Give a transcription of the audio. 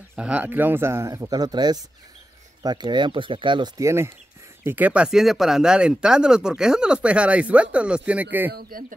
Ajá, aquí vamos a enfocarlo otra vez para que vean pues que acá los tiene. Y qué paciencia para andar entrándolos, porque eso no los puede dejar ahí sueltos, los tiene que...